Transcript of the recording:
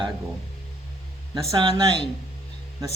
Nasanay.